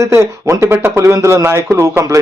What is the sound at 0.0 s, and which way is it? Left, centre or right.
A man's voice, right.